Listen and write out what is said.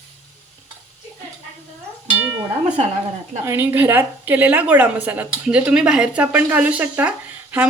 आणि गोडा मसाला घरातला. आणि घरात केलेला गोडा मसाला, म्हणजे तुम्ही बाहेरचा पण घालू शकता. हा.